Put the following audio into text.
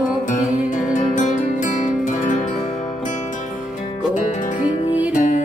꽃길 꽃길을.